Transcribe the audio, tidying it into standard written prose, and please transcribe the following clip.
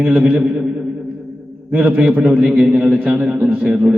നിങ്ങളുടെ പ്രിയപ്പെട്ടവരിലേക്ക് ഞങ്ങളുടെ ചാനൽ ഒന്ന് ഷെയറിലൂടെ.